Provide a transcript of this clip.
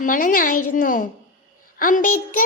ബ്രാഹ്മണനായിരുന്നു. Ambedkar.